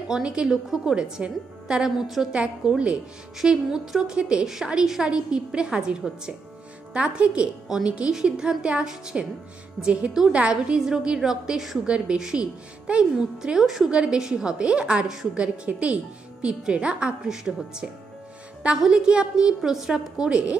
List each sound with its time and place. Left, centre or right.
0.1 s a woman's voice: centre
11.8 s a woman's voice: centre